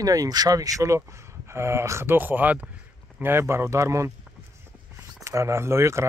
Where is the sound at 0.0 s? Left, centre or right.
Right.